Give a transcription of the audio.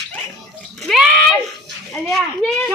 વેલ. અલ્યા.